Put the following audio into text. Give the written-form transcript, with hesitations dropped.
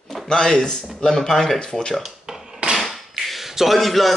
That is lemon pancakes for you. So I hope you've learned